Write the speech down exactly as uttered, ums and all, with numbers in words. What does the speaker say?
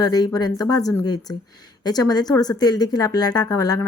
येईपर्यंत भाजून घ्यायचं आहे. याच्यामध्ये थोडंसं तेल देखील आपल्याला टाकावं लागणार.